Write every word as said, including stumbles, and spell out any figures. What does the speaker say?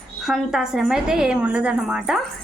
అంత శ్రమ అయితే ఏమి ఉండదన్నమాట.